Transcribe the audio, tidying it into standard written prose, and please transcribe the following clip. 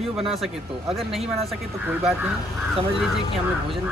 बना सके तो, अगर नहीं बना सके तो कोई बात नहीं, समझ लीजिए कि हमने भोजन।